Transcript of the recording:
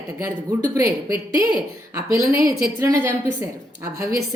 గాడిద గుడ్డు ప్రేయర్ పెట్టి ఆ పిల్లని చర్చిలోనే చంపేశారు. ఆ భవ్యశ్రీ.